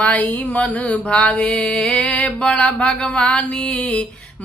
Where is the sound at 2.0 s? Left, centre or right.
Left.